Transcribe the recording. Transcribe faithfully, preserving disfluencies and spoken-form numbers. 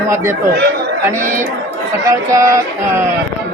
धन्यवाद देतो आणि सकाळच्या अ,